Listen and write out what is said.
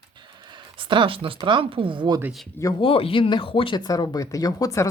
Страшно ж Трампу вводить. Він не хоче це робити. Його це.